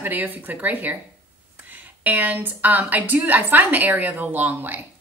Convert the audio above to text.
Video if you click right here. And I find the area the long way.